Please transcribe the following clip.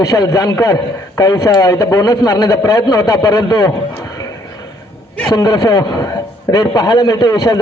विशाल जानकर काहीसा इथं बोनस मारण्याचा प्रयत्न होता, परंतु सुंदर असं रेड पाहायला मिळते विशाल.